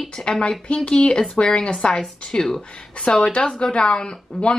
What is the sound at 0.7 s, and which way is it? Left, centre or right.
Speech, left.